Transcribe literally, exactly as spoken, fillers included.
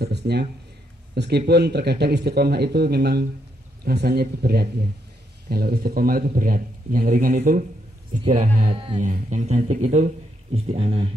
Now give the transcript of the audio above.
Seterusnya. Meskipun terkadang istiqomah itu memang rasanya itu berat ya. Kalau istiqomah itu berat, yang ringan itu istirahat ya, yang cantik itu isti'anah.